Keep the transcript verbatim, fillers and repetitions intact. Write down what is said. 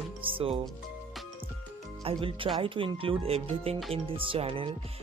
So I will try to include everything in this channel.